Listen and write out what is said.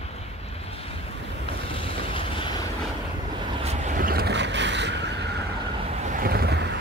(no speech)